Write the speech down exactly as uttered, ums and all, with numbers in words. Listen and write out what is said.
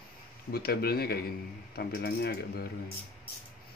Bootable-nya kayak gini, tampilannya agak baru ini.